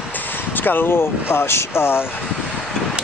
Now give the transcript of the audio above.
It's got a little.